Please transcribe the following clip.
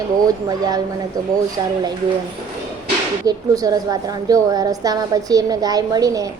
બહુ જ મજા આવી, મને તો બહુ જ સારું લાગ્યું એમ કે કેટલું સરસ વાતાવરણ. જો રસ્તામાં પછી એમને ગાય મળીને.